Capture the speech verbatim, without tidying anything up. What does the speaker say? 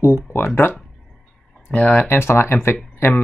U kuadrat ya, M setengah M V M.